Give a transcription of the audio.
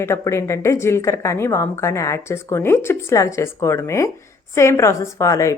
అప్పుడు ఏంటంటే జీలకర్ర కానీ వాము కానీ యాడ్ చేసుకొని చిప్స్ లాగా చేసుకోవడమే. Same process follow.